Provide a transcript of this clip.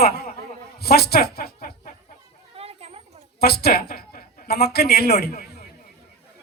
First first ನಮ್ಮ ಅಕ್ಕನ ಎಲ್ಲಿ ನೋಡಿ?